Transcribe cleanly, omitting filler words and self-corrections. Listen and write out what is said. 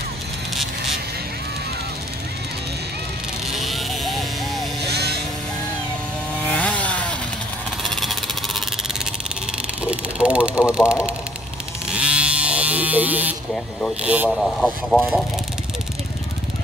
Blake Fulmer coming by on the 8, Canton, North Carolina Husqvarna.